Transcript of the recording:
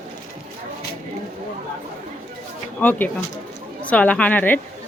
ஓகேக்கா. ஸோ அழகான ரெட்.